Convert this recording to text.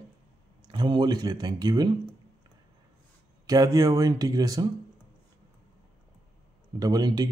हम वो लिख लेते हैं। गिवन क्या दिया हुआ है, integration double.